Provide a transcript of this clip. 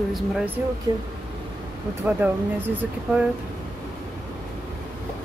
Из морозилки. Вот вода у меня здесь закипает.